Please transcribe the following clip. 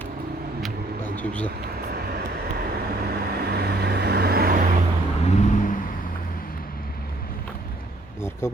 Bence güzel. Marka.